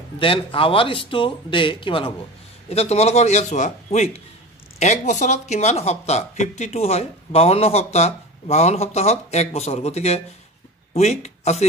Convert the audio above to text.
Then hour is to day কিমান হ'ব? এতিয়া তোমালোকৰ ইয়াত চোৱা, উইক, এক বছৰত কিমান সপ্তাহ? 52 হয়, 52 সপ্তাহ। 52 সপ্তাহত এক বছৰ। গতিকে উইক আছিল।